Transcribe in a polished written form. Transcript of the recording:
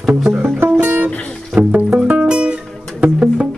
I'll start.